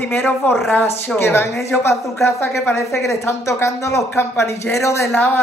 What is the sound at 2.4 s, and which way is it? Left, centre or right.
Speech, left.